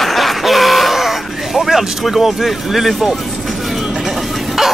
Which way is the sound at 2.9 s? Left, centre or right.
Centre.